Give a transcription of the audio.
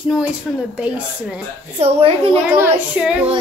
Noise from the basement. So we're gonna go We're not sure.